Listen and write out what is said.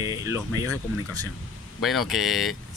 Los medios de comunicación. Bueno, que